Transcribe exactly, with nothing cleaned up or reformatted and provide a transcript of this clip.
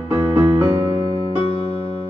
(no speech)